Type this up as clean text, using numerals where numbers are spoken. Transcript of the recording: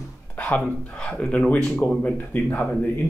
The Norwegian government didn't have any.